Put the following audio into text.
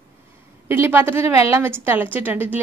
ഇഡ്ഡലി പാത്രത്തിൽ വെള്ളം വെച്ച് തിളച്ചിട്ടുണ്ട്.